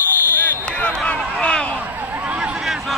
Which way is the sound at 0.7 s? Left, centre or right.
Centre.